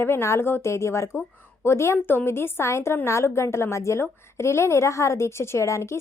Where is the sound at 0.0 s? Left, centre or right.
Left.